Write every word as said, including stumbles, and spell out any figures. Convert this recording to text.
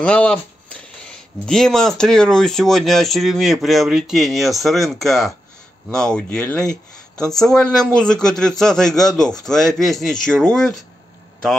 Канала. Демонстрирую сегодня очередные приобретения с рынка на Удельной. Танцевальная музыка тридцатых годов. Твоя песня чарует.